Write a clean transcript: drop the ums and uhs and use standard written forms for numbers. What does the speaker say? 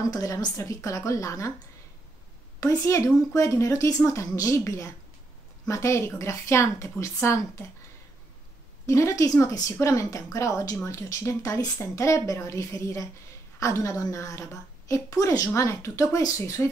Della nostra piccola collana, poesie dunque di un erotismo tangibile, materico, graffiante, pulsante, di un erotismo che sicuramente ancora oggi molti occidentali stenterebbero a riferire ad una donna araba. Eppure Jumana è tutto questo, i suoi